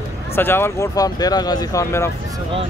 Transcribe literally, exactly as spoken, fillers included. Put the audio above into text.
सजावल goat farm डेरा गाजी खान मेरा।